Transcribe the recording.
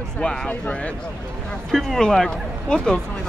Wow, Brett. People were like, what the?